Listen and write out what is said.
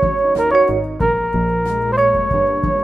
(no speech)